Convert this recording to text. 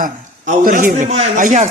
А у нас торгівлю. немає, А як?